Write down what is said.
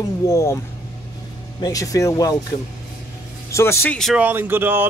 And warm. Makes you feel welcome. So the seats are all in good order.